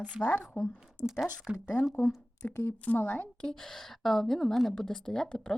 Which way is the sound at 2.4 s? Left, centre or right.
Left.